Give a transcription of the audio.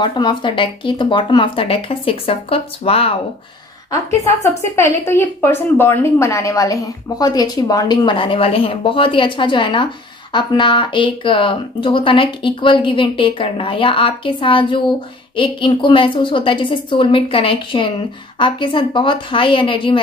Bottom of the deck की, तो bottom of the deck है 6 of cups. Wow, आपके साथ सबसे पहले तो ये पर्सन बॉन्डिंग बनाने वाले हैं, बहुत ही अच्छी बॉन्डिंग बनाने वाले हैं, बहुत ही अच्छा जो है ना अपना एक जो होता है ना कि equal give and take करना, या आपके साथ जो एक इनको महसूस होता है जैसे सोलमेट कनेक्शन, आपके साथ बहुत हाई एनर्जी।